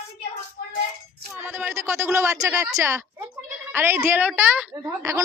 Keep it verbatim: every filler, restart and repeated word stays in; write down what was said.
আমাদের বাড়িতে কতগুলো বাচ্চা কাচ্চা, আর এই ধেলোটা এখন।